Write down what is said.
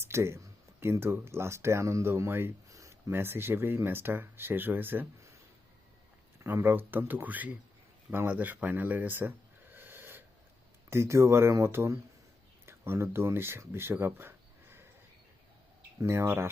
কিন্তু লাস্টে আনন্দময় ম্যাচ হিসেবেই ম্যাচটা শেষ হয়েছে। আমরা অত্যন্ত খুশি, বাংলাদেশ ফাইনালে গেছে। তৃতীয়বারের মতন অনূর্ধ্ব 19 বিশ্বকাপ নেওয়ার।